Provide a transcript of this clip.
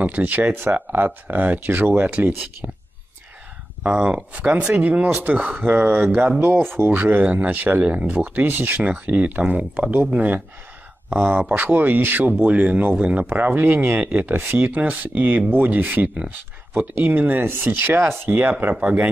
Отличается от тяжелой атлетики. В конце 90-х годов, уже в начале 2000-х и тому подобное, пошло еще более новое направление – это фитнес и боди-фитнес. Вот именно сейчас я пропагандирую.